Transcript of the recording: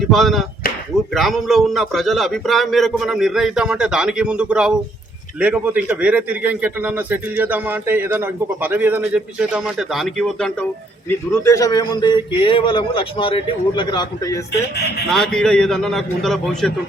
ప్రతిపాదన గ్రామంలో ఉన్న ప్రజల అభిప్రాయం మేరకు మనం నిర్ణయిద్దామంటే దానికి ముందుకు రావు. లేకపోతే ఇంకా వేరే తిరిగి ఇంకెట్లనన్నా సెటిల్ చేద్దామా అంటే ఏదన్నా ఇంకొక పదవి ఏదన్నా చెప్పి చేద్దామంటే దానికి వద్దంటావు. నీ దురుద్దేశం ఏముంది? కేవలము లక్ష్మారెడ్డి ఊర్లోకి రాకుండా చేస్తే నాకు ఈడ ఏదన్నా నాకు ముందర భవిష్యత్తు.